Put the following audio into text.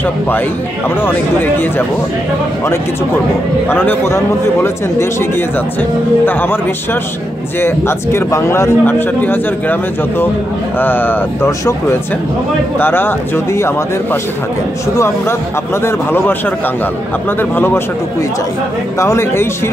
পাই, আমরা অনেক দূর এগিয়ে যাব, অনেক কিছু করব। মাননীয় প্রধানমন্ত্রী বলেছেন দেশ এগিয়ে যাচ্ছে। তা আমার বিশ্বাস যে আজকের বাংলার 68,000 গ্রামে যত দর্শক রয়েছেন, তারা যদি আমাদের পাশে থাকেন, শুধু আমরা আপনাদের ভালোবাসার কাঙ্গাল, আপনাদের ভালোবাসাটুকুই চাই, তাহলে এই শিল্প।